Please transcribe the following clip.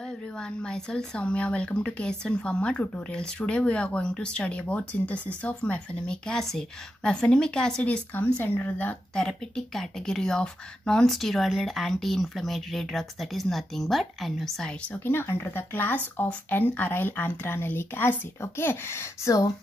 Hello everyone, myself Soumya. Welcome to KSN Pharma Tutorials. Today we are going to study about synthesis of mefenamic acid. Mefenamic acid is comes under the therapeutic category of non-steroidal anti-inflammatory drugs, that is nothing but NSAIDs. Okay, now under the class of N-aryl anthranilic acid. Okay, so